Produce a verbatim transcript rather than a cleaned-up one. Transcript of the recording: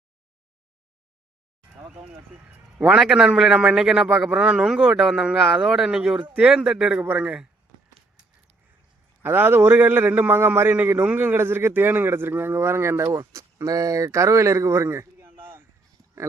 வணக்கம் நண்பர்களே, நம்ம இன்றைக்கி என்ன பார்க்க போகிறோம்னா நொங்கு வெட்ட வந்தவங்க. அதோட இன்றைக்கி ஒரு தேன் தட்டு எடுக்க போகிறோங்க. அதாவது ஒரு கையில் ரெண்டு மாங்காய் மாதிரி இன்றைக்கி நொங்கும் கிடச்சிருக்கு, தேனும் கிடச்சிருக்குங்க. அங்கே பாருங்க, இந்த இந்த கருவையில் இருக்கு பாருங்க.